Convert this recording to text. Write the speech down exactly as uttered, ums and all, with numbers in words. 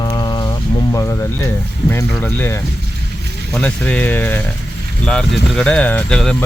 ಮುಂಭಾಗದಲ್ಲಿ ಮೇನ್ ರೋಡಲ್ಲಿ ವನಶ್ರೀ ಲಾಡ್ಜ್ ಎದುರುಗಡೆ ಜಗದಂಬ.